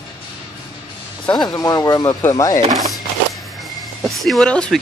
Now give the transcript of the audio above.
Sometimes I'm wondering where I'm going to put my eggs. Let's see what else we